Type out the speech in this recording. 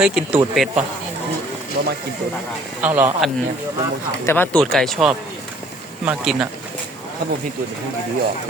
ยกินตูดเป็ดปะ บ่มากินตูด เอาเหรออัน แต่ว่าตูดไก่ชอบมากินอ่ะ ถ้าผมกินตูดผมกินดีออก